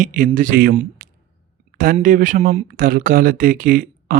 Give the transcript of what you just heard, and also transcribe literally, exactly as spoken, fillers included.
എന്തു ചെയ്യും? തന്റെ വിഷമം തൽക്കാലത്തേക്ക്.